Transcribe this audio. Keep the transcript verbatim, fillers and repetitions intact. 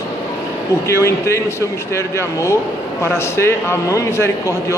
Porque eu entrei no seu mistério de amor para ser a mão misericordiosa.